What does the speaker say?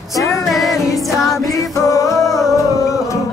Too many times before.